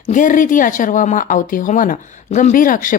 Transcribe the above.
ગેરરીતિ આચરવામાં આવતી હોવાના ગંભીર આક્ષેપ.